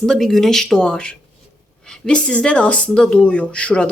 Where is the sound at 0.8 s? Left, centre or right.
Centre.